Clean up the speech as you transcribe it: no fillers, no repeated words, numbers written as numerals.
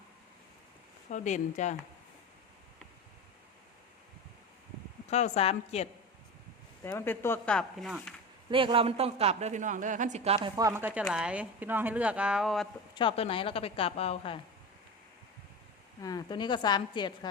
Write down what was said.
เข้าเด่นจ้ะ เข้า37แต่มันเป็นตัวกลับพี่น้องเลขเรามันต้องกลับด้วยพี่น้องเด้อขั้นสิกลับให้พ่อมันก็จะหลาย พี่น้องให้เลือกเอาว่าชอบตัวไหนแล้วก็ไปกลับเอาค่ะ ตัวนี้ก็37ค่ะ